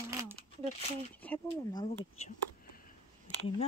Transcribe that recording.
이렇게 세보면 나오겠죠. 보시면.